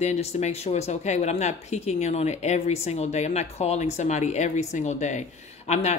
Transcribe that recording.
Then just to make sure it's okay, but I'm not peeking in on it every single day. I'm not calling somebody every single day. I'm not.